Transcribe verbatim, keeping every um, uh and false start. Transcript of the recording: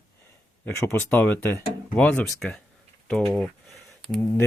Якщо поставити вазовське, то не.